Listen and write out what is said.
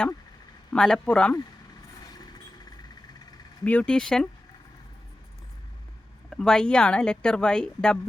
Malappuram. Beautician Y ആണ്, letter Y.